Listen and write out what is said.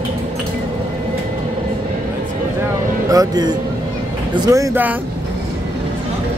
Let's go down. Okay. It's going down.